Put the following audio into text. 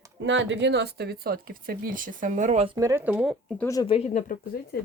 На 90% це більші саме розміри, тому дуже вигідна пропозиція.